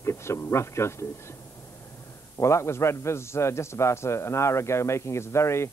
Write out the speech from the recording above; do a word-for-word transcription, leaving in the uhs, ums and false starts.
Get some rough justice. Well, that was Redvers uh, just about uh, an hour ago making his very